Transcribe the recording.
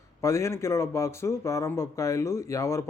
15 కిలోల బాక్సు ప్రారంభ కాయలు 50 రూపాయలు.